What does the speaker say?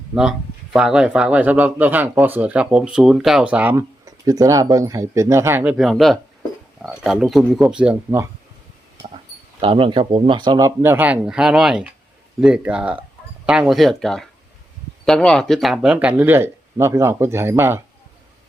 เนาะฝากไว้ฝากไว้สำหรับแนวทางพ่อเสริฐครับผม 093 พิจารณาเบิ่งให้เป็นแนวทางได้เพียงเด้อ การลงทุนมีความเสี่ยงเนาะ ตามนั้นครับผมเนาะสำหรับแนวทางห้าน้อย เลข ต่างประเทศกะ จังรอติดตามไปนำกันเรื่อยๆเนาะพี่น้องเพิ่นสิให้มา